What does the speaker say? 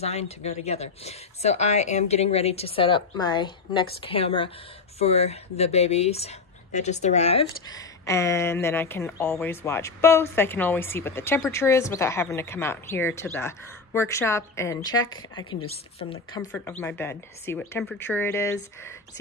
Designed to go together. So I am getting ready to set up my next camera for the babies that just arrived, and then I can always watch both. I can always see what the temperature is without having to come out here to the workshop and check. I can just, from the comfort of my bed, see what temperature it is, see